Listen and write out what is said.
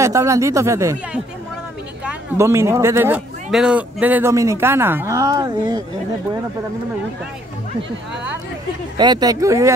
Está blandito, fíjate. Este es moro dominicano. Desde Dominicana. Ah, ese es bueno, pero a mí no me gusta. Este cuyuya.